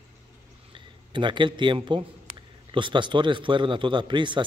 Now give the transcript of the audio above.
En aquel tiempo, los pastores fueron a toda prisa.